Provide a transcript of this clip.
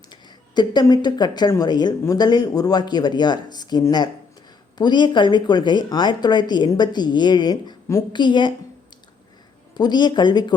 திட்டமிட்டு கற்றல் முறையில் முதலில் உருவாக்கியவர் யார்? ஸ்கின்னர். புதிய கல்விக் கொள்கை 1987இன் முக்கிய புதிய கல்விக்